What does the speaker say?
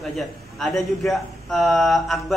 Aja. Ada juga Akbar.